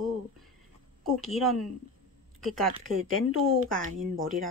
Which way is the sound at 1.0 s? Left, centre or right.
Centre.